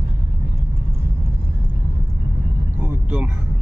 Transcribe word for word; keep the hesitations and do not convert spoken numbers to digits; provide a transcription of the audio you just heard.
Вот дом.